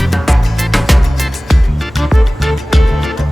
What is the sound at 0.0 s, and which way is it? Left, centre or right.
Music, centre.